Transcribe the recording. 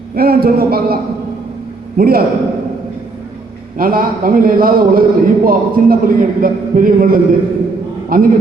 வேணாம்னு சொல்லுங்க பார்க்கலாம். முடியாது. ஏன்னா தமிழ் இல்லாத உலகத்தில் இப்போ சின்ன பிள்ளைங்க எடுக்கல, பெரியவங்கலேருந்து அன்றைக்கி.